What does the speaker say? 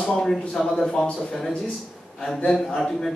Transformed into some other forms of energies, and then ultimately.